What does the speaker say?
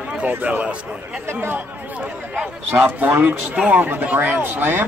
Called that last night. Sophomore Luke Storm with the grand slam.